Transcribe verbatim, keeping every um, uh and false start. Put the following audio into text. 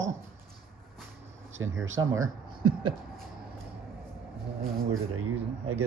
It's in here somewhere. uh, where did I use it? I guess.